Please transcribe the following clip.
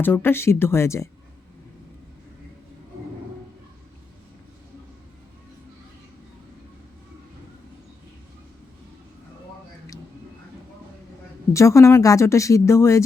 গাজরটা সিদ্ধ হয়ে যায়। যখন আমার গাজরটা সিদ্ধ হয়ে